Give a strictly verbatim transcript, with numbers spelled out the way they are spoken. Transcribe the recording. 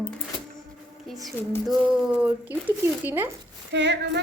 কি সুন্দর, cutie cutie না? হ্যাঁ, আমার।